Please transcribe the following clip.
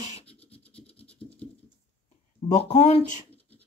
Bokonch.